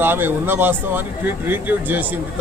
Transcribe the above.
ఆమె ఉన్న వాస్తవాన్ని రీట్వీట్ చేసింది.